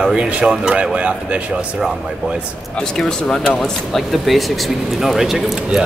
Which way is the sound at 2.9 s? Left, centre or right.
Centre.